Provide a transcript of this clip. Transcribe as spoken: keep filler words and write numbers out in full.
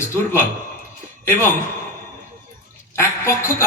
দুর্বল এবং এক পক্ষ।